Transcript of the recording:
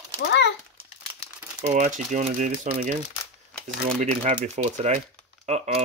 What? Oh, Archie, do you want to do this one again? This is one we didn't have before today. Uh-oh.